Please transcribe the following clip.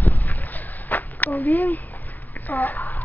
Como bien.